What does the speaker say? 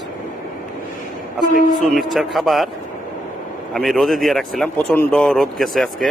আজকে কিছু মিক্সচার খাবার আমি রোদে দিয়ে রাখছিলাম, প্রচন্ড রোদ গেছে আজকে।